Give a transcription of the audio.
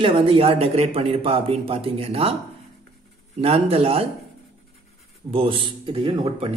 வந்து யார் டெக்கரேட் பண்ணியிருப்பா அப்படின்னு பார்த்தீங்கன்னா நந்தலால் போஸ். இதையும் நோட் பண்ணி.